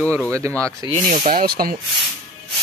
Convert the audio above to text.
और हो गया दिमाग से, ये नहीं हो पाया उसका।